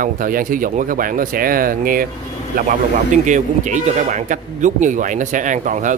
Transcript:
Một thời gian sử dụng các bạn nó sẽ nghe lọc bọc lọc bọc tiếng kêu, cũng chỉ cho các bạn cách rút như vậy nó sẽ an toàn hơn.